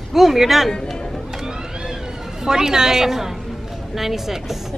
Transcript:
Boom, you're done. $49.96.